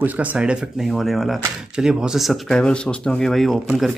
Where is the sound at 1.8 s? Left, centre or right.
Centre.